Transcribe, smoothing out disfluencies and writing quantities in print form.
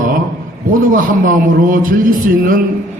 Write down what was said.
모두가 한마음으로 즐길 수 있는.